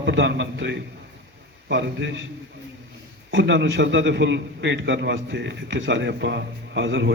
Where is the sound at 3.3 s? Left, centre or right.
Right.